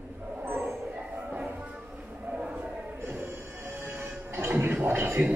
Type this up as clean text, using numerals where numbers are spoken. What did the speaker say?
2400.